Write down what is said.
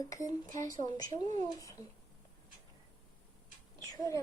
Bakın ters olmuş ama olsun. Şöyle.